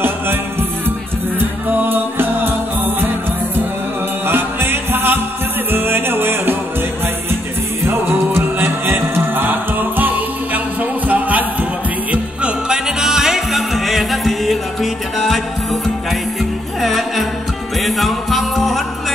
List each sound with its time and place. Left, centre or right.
0.0 s music: right
4.3 s music: right
7.8 s music: right; by 19.1 s centre